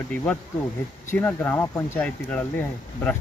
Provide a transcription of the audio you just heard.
ಇವತ್ತು ಹೆಚ್ಚಿನ ಗ್ರಾಮ ಪಂಚಾಯಿತಿಗಳಲ್ಲಿ.